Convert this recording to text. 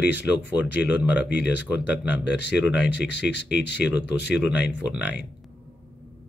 Please look for Jilon Maravillas, contact number 0966-802-0949.